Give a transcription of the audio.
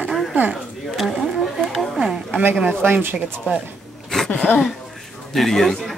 I'm making the flame shake its butt. Do it again.